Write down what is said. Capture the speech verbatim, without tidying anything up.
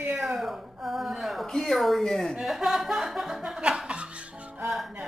No. What key are we in? Uh, no.